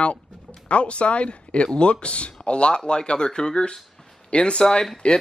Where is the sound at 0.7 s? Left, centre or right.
Left.